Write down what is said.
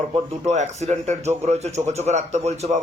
পরপর দুটো অ্যাক্সিডেন্টের যোগ রয়েছে, চোখে চোখে রাখতে বলছে বাবা।